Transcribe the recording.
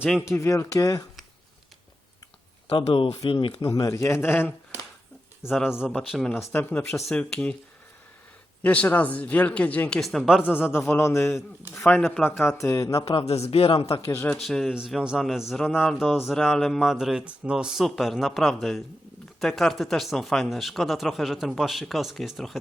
Dzięki wielkie. To był filmik numer 1. Zaraz zobaczymy następne przesyłki. Jeszcze raz wielkie dzięki, jestem bardzo zadowolony. Fajne plakaty, naprawdę zbieram takie rzeczy związane z Ronaldo, z Realem Madryt. No super, naprawdę. Te karty też są fajne. Szkoda trochę, że ten Błaszczykowski jest trochę